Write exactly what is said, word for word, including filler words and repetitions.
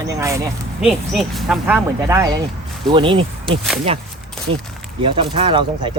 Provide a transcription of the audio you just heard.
มันยังไงเนี่ยนี่นี่ทำท่าเหมือนจะได้นะนี่ดูอันนี้นี่นี่เห็นยังนี่เดี๋ยวทำท่าเราสงสัยจะ